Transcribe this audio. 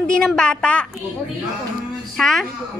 Hindi ng bata. Ha?